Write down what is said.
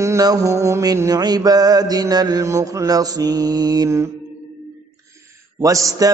إنه من عبادنا المخلصين.